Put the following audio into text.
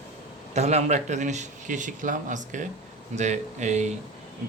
তাহলে আমরা একটা জিনিস কি শিখলাম আজকে, যে এই